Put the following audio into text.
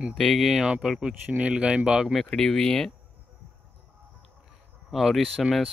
देखिए यहाँ पर कुछ नीलगाय बाग में खड़ी हुई हैं और इस समय।